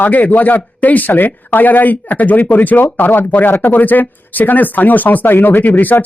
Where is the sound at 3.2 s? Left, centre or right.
Left.